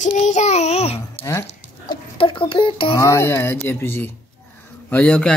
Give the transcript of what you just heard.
है। ऊपर को भी होता है। हाँ, यह है जेपीसी। और ये क्या?